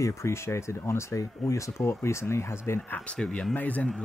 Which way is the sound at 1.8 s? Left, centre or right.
Left.